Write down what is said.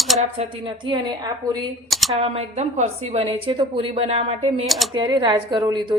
ખરાબ થતી નથી અને આ પૂરી ખાવામાં એકદમ ફરસી બને છે. તો પૂરી બનાવવા માટે મેં અત્યારે રાજગરો લીધો.